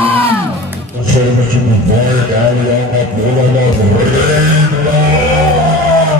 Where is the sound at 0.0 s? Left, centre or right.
Right.